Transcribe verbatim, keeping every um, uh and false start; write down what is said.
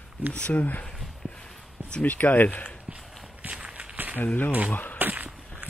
Das ist äh, ziemlich geil. Hallo.